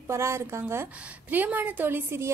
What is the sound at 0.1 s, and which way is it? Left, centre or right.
Speech, right.